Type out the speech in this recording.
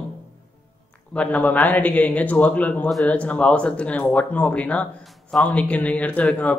But நம்ம magnetic எங்கேயாச்சும் ஒர்க்கில் இருக்கும்போது ஏதாச்சும் நம்ம அவசரத்துக்கு நம்ம ஒட்டணும் அப்படின்னா சாங் நிற்க நிறுத்த வைக்கணும்.